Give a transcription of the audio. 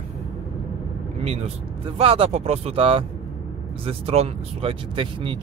Minus. Wada po prostu ta ze stron, słuchajcie, technicznych.